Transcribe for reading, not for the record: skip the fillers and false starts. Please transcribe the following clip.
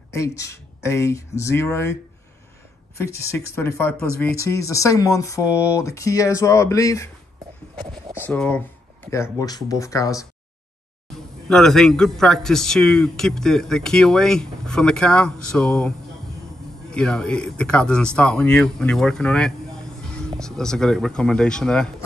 HA0, 56.25 plus VAT. It's the same one for the Kia as well, I believe. So yeah, it works for both cars. Another thing, good practice to keep the key away from the car, so you know the car doesn't start on you when you're working on it. So that's a good recommendation there.